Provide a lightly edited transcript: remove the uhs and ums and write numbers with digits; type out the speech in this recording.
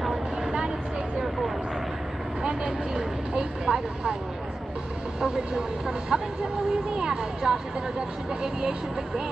In the United States Air Force, and indeed a fighter pilot. Originally from Covington, Louisiana, Josh's introduction to aviation began